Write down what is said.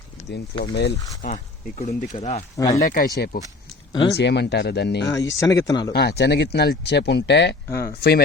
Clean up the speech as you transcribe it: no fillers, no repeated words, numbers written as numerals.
దీంట్లో మేల్ ఇక్కడ ఉంది కదా, కళ్ళకాయ షేపు ఏమంటారు దాన్ని? ఈ శనగిత్తనాలు. శనగిత్తనాలు షేప్ ఉంటే ఫీమేల్.